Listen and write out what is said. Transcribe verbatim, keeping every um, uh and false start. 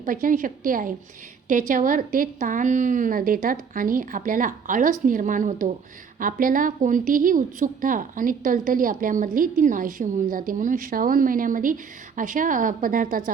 पचनशक्ती आहे त्याच्यावर ते ताण देतात आणि आपल्याला आळस निर्माण होतो. आपल्याला कोणतीही उत्सुकता आणि तलतली आपल्यामधली ती नाहीशी होऊन जाते. म्हणून श्रावण महिन्यामध्ये अशा पदार्थाचा.